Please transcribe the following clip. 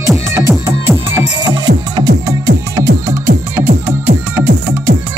(no speech)